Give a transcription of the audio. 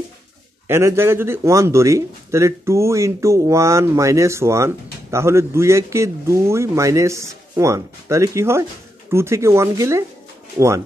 N এর জায়গায় যদি 1 ধরি তাহলে 2 ইন্টু 1 মাইনাস 1, তাহলে 2 একে 2 মাইনাস 1, তাহলে কি হয় 2 থেকে 1 গেলে 1।